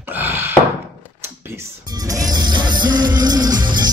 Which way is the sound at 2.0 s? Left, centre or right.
Right.